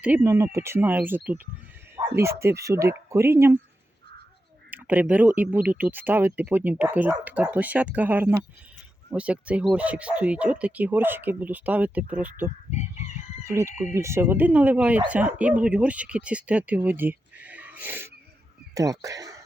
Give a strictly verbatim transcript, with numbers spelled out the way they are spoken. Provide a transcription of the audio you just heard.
Потрібно, воно починає вже тут лізти всюди корінням. Приберу і буду тут ставити, потім покажу, така площадка гарна. Ось як цей горщик стоїть. От такі горщики буду ставити просто. Влітку більше води наливається, і будуть горщики ці стояти в воді. Так.